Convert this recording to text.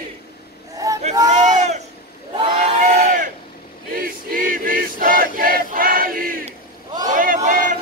Εμπρός! Λαέ! Μη σκύβεις το κεφάλι! Ο